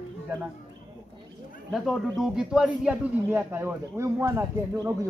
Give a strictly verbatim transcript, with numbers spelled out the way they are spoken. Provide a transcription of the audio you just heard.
Igana. Na tondũ ndũngĩtwarithia nduthi mĩaka yothe wĩ mwanake, no nginya.